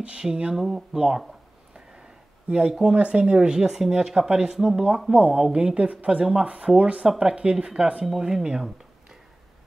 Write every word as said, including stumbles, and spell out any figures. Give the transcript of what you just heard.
Tinha no bloco. E aí, como essa energia cinética aparece no bloco, bom, alguém teve que fazer uma força para que ele ficasse em movimento.